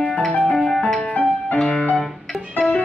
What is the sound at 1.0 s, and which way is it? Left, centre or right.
Music, left.